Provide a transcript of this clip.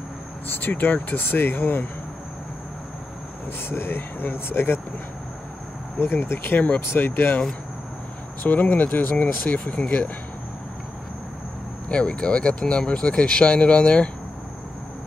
It's too dark to see. Hold on. Let's see. I got looking at the camera upside down. So what I'm going to do is I'm going to see if we can get... There we go. I got the numbers. Okay, shine it on there.